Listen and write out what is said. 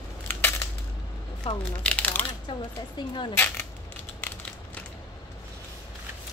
Phòng nó sẽ có này, trông nó sẽ xinh hơn này.